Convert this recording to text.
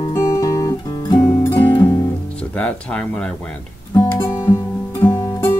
So that time when I went.